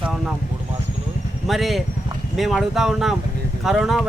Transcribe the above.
ఉన్నాం. మరి మేము అడుగుతా ఉన్నాం, కరోనా.